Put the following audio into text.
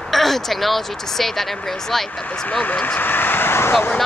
technology to save that embryo's life at this moment, but we're not.